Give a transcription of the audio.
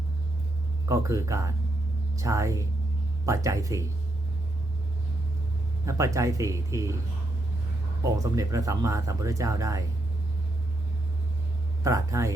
ก็คือการ ใช้ ปัจจัยสี่ และปัจจัยสี่ที่ องค์สมเด็จพระสัมมาสัมพุทธเจ้าได้ ตรัสให้